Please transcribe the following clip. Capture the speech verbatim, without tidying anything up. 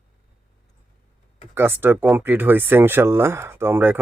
কাজটা কমপ্লিট হয়েছে ইনশাল্লাহ। তো আমরা এখন।